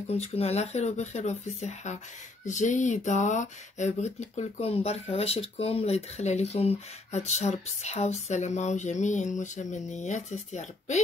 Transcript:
تكونوا على خير وبخير وفي صحة جيدة. بغيت نقول لكم مبارك عواشركم، الله يدخل عليكم هذا الشهر بالصحة والسلامة وجميع المتمنيات يا ربي.